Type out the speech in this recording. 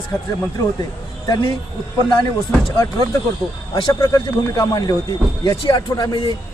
खात्याचे मंत्री होते, त्यांनी उत्पन्न आणि वसुलीची अट रद्द करतो अशा प्रकारची भूमिका मांडली होती. याची आठवण आम्ही.